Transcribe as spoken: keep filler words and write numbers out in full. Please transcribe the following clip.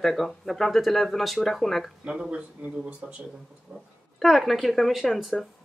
Tego. Naprawdę tyle wynosił rachunek. Na długo, na długo starczy jeden podkład? Tak, na kilka miesięcy.